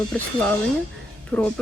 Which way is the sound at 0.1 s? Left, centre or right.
Centre.